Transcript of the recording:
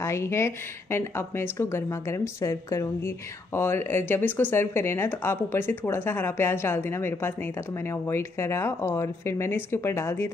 आई है। एंड अब मैं इसको गर्मा गर्म सर्व करूँगी। और जब इसको सर्व करें ना तो आप ऊपर से थोड़ा सा हरा प्याज डाल देना, मेरे पास नहीं था तो मैंने अवॉइड करा। और फिर मैंने इसके ऊपर डाल दिए।